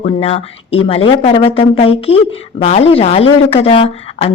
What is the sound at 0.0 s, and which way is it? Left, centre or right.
Speech, left.